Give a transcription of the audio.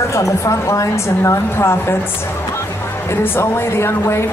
On the front lines and nonprofits, it is only the unwavering.